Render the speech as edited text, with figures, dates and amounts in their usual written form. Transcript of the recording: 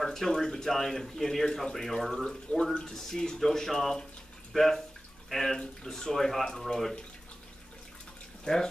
Artillery Battalion and Pioneer Company are ordered to seize Dochamps, Beth, and the Soy Hotton Road. As